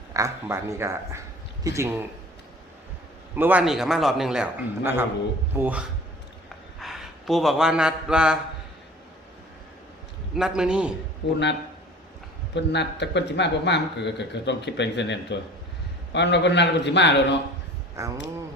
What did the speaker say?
อ่ะ บาดนี้ก็ ที่จริง เมื่อวานนี้ก็มารอบหนึ่งแล้วนะครับ มารู้ ปู่บอกว่านัดว่า นัดมื้อนี้ ปู่นัด เพิ่นนัด แต่เพิ่นสิมาบ่มา มันก็ต้องคิดไปจั่งซั้นแหละตัว ว่าเพิ่นนัดเพิ่นสิมาแล้วเนาะ เอ้า